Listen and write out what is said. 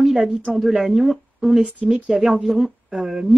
000 habitants de Lannion, on estimait qu'il y avait environ